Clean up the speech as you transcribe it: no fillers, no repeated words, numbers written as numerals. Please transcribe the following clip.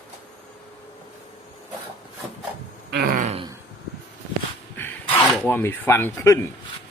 เขาบอกว่ามีฟันขึ้น